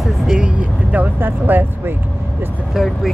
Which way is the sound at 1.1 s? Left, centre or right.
Right.